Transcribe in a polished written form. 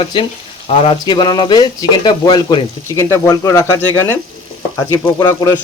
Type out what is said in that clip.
আর আজকে বানানো হবে চিকেনটা বয়েল করে। তো চিকেনটা বয়েল করে রাখা আছে এখানে। আজকে পকোড়া করে।